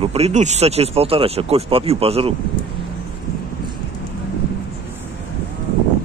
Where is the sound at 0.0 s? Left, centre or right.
Right.